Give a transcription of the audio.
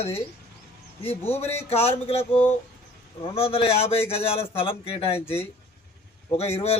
ఈ భూమిని కార్మికులకు 250 గజాల స్థలం కేటాయించి ఒక 20.